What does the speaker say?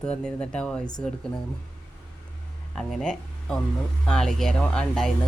വന്നിരുന്നിട്ടാണ് voice കൊടുക്കണതെന്ന്. അങ്ങനെ ഒന്ന് നാളികേരം ഉണ്ടായിന്ന്.